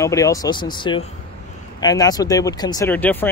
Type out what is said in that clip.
Nobody else listens to. And that's what they would consider different.